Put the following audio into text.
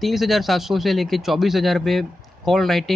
23,700 से लेके 24,000 पे कॉल राइटिंग।